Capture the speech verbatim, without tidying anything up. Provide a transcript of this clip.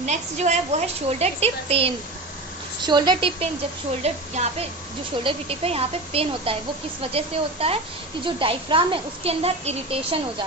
Next जो है वो है shoulder tip pain. Shoulder tip pain, जब शोल्डर यहाँ पे जो शोल्डर की टिप है यहाँ पे पेन होता है, वो किस वजह से होता है कि जो डायफ्राम है उसके अंदर इरिटेशन हो जाता है।